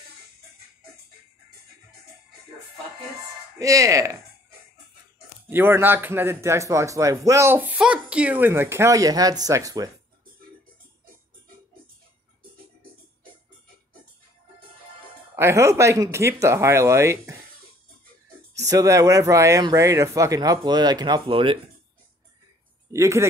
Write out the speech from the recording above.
Your fuckest? Yeah. You are not connected to Xbox Live. Well, fuck you and the cow you had sex with. I hope I can keep the highlight so that whenever I am ready to fucking upload it, I can upload it. You can.